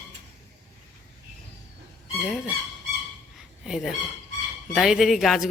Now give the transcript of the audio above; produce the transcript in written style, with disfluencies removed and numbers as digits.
এই দেখো দাঁড়িয়ে দাঁড়িয়ে গাছ।